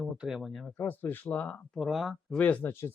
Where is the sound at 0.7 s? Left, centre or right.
Left.